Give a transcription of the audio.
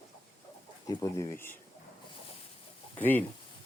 Ти подивись. Кріль.